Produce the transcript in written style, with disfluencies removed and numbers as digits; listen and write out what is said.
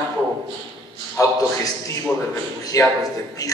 Campo autogestivo de refugiados de.